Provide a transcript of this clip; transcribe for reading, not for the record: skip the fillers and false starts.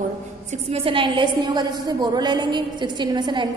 6 में से 9 लेस नहीं होगा तो इसे बोरो ले लेंगे, 16 में से 9।